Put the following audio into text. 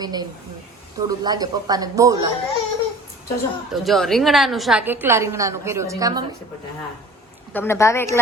થોડુંક લાગે, પપ્પાને બહુ લાગે. તો જો રીંગણાનું શાક, એકલા રીંગણાનું કર્યું છે કા મમ્મી? હા. તમને ભાવે એકલા?